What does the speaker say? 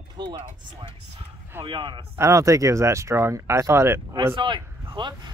Pull out slice, I'll be honest. I don't think it was that strong. I thought it was. I saw it hook.